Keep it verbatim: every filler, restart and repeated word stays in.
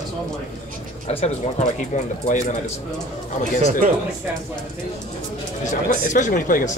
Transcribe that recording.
I just have this one card I keep wanting to play, and then I just, I'm against it. Especially when you play against.